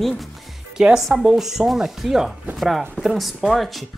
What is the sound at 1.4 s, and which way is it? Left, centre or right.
Speech, centre.